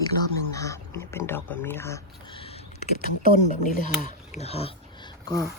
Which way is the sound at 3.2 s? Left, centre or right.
Left.